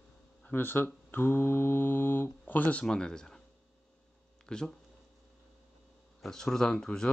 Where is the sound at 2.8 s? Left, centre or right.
Centre.